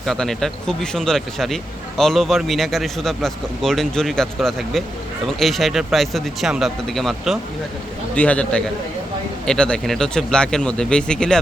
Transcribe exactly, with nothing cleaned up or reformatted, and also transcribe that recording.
কাতান, এটা খুবই সুন্দর একটা শাড়ি, অল ওভার মিনাকারি সুতা প্লাস গোল্ডেন জরির কাজ করা থাকবে। এবং এই শাড়িটার প্রাইসও দিচ্ছি আমরা আপনাদেরকে মাত্র দুই হাজার টাকা। এটা দেখেন, এটা হচ্ছে ব্ল্যাকের মধ্যে বেসিক্যালি।